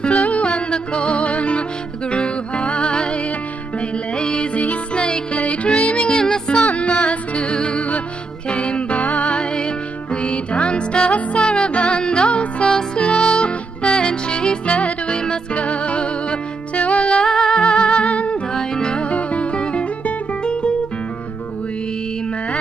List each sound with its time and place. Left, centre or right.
0.2 s music: left
4.6 s music: left
5.0 s music: left
5.4 s music: left
6.0 s music: left
6.8 s music: left
11.0 s music: left
11.3 s music: left
12.6 s music: centre
14.7 s music: left
17.2 s music: centre
18.5 s music: centre
19.0 s music: left